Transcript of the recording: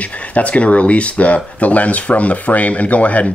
That's going to release the lens from the frame and go ahead and